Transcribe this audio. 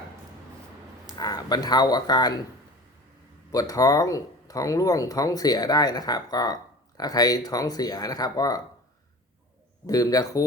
บรรเทาอาการ ปวดท้องท้องร่วงท้องเสียได้นะครับ ก็ถ้าใครท้องเสียนะครับ ก็ ดื่มยาคู